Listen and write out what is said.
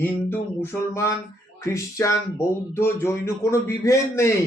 হিন্দু, মুসলমান, খ্রিস্টান, বৌদ্ধ, জৈন কোনো বিভেদ নেই।